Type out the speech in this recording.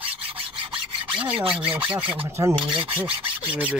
Ano, lo sa ka ma chan ni the.